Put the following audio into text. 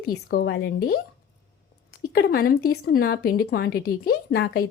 తీసుకోవాలండి. ఇక్కడ మనం తీసుకున్న పిండి క్వాంటిటీకి నాకైతే